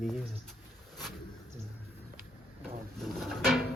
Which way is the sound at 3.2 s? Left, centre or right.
Centre.